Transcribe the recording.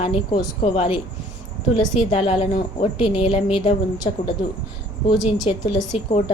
కోసుకోవాలి. తులసి దళాలను ఒట్టి నేల మీద ఉంచకూడదు. పూజించే తులసి కోట.